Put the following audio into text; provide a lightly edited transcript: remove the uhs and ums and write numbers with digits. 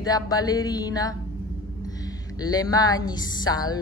Da ballerina. Le mani.